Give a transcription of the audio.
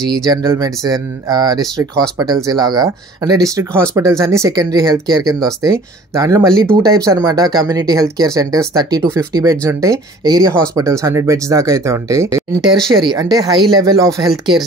General medicine, district hospitals ఇలాగా. అంటే district hospitals అన్ని secondary health care కింద వస్తాయి. దాంట్లో మళ్ళీ టూ టైప్స్ అనమాట. Community health care centers 30 to 50 beds ఉంటాయి, area hospitals 100 beds దాకా అయితే ఉంటాయి. అండ్ టెర్షియరీ అంటే high level of health care.